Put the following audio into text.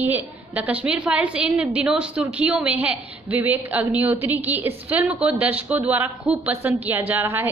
है। The Kashmir files इन दिनों सुर्खियों में है। विवेक अग्निहोत्री की इस फिल्म को दर्शकों द्वारा खूब पसंद किया जा रहा है।